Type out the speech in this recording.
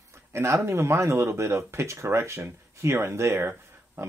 And I don't even mind a little bit of pitch correction here and there.